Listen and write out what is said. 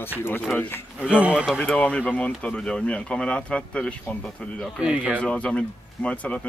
Úgyhogy ugye volt a videó, amiben mondtad, ugye, hogy milyen kamerát vettél, és mondtad, hogy ugye a következő az, amit majd szeretnél.